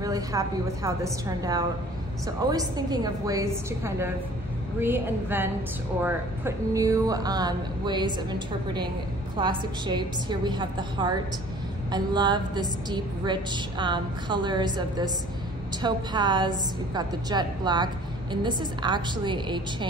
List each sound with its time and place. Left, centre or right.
0.0 s a woman's voice: centre